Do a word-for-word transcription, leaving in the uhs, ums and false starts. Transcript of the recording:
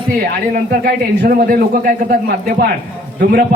आणि नंतर काय टेन्शन मध्ये लोक काय करतात, मद्यपान, धूम्रपान.